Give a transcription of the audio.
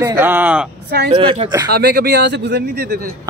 हाँ। साइंस बैठक। हमें कभी यहाँ से गुजर नहीं देते थे।